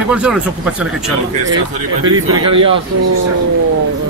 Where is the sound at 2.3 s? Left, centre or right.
Centre.